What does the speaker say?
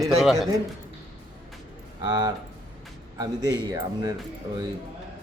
রেখে দিন। আর আমি দেখি আপনার ওই।